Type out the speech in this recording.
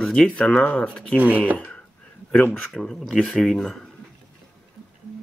Здесь она с такими ребрышками, вот если видно.